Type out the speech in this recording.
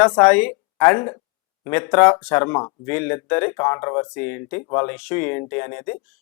Sai and Mitra Sharma వీళ్ళిద్దరి controversy ఏంటి, వాళ్ళ ఇష్యూ ఏంటి అనేది.